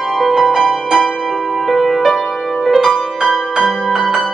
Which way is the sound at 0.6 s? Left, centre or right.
Centre.